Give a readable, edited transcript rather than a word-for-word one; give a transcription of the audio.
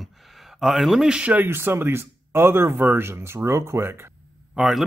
And let me show you some of these other versions real quick. All right, let